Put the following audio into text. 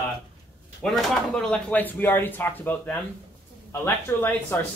When we're talking about electrolytes, we already talked about them. Electrolytes are